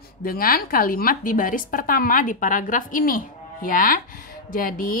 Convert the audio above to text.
dengan kalimat di baris pertama di paragraf ini, ya. Jadi,